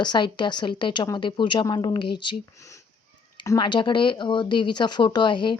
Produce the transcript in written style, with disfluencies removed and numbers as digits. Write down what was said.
साहित्य असेल त्याच्यामध्ये पूजा मांडून घ्यायची. माझ्याकडे देवीचा फोटो आहे.